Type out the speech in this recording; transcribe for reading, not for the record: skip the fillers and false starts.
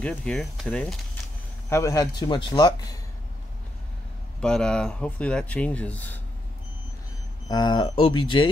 Good here today. Haven't had too much luck, but hopefully that changes. OBJ.